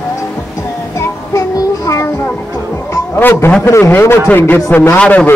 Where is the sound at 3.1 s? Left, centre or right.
Left.